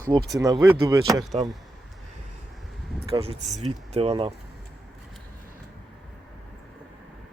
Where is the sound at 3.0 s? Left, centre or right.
Right.